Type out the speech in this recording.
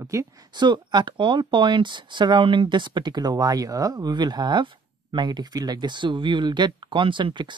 Okay, so at all points surrounding this particular wire, we will have magnetic field like this. So we will get concentric